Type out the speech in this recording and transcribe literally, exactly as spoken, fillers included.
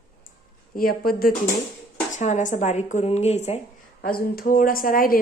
या पद्धतीने छान असा बारीक करून घ्यायचा आहे. अजून थोडासा राहिले.